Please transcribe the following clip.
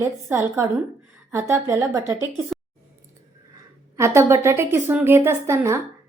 साल काढून आता आपल्याला बटाटे किसून घेत असताना.